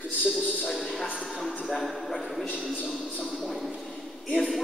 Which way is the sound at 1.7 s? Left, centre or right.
Centre.